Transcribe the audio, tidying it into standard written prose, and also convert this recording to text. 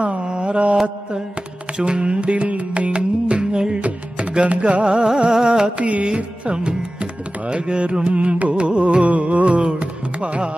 മാറാത്ത ചുണ്ടിൽ നിങ്ങൾ ഗംഗാതീർത്ഥം പകരുമ്പോൾ.